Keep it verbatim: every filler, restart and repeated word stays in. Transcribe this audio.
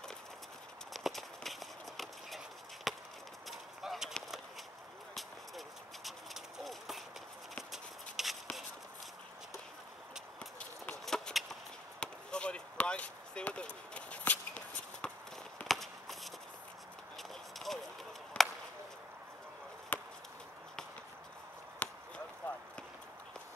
Nobody. Right. Stay with it. Oh, yeah.